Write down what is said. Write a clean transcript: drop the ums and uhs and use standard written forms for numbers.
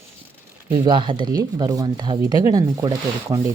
ವಿವಾಹದಲ್ಲಿ ಬರುವಂತಹ ವಿಧಗಳನ್ನು ಕೂಡ ತಿಳ್ಕೊಂಡಿದ್ದೀರಿ.